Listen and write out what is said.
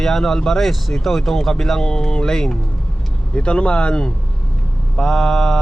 Mariano Alvarez, itong kabilang lane. Ito naman pa.